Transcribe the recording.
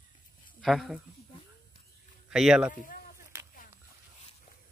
খা, খা। খাইয়া হালা তুই।